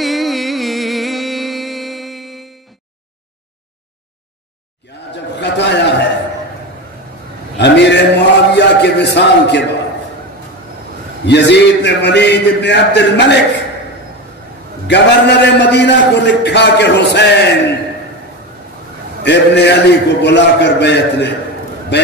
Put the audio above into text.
क्या जब खत आया है अमीर मुआविया के विसाल के बाद, यजीद ने वलीद इब्न अब्दुल मलिक गवर्नर मदीना को लिखा कि हुसैन इब्न अली को बुलाकर बैत ले।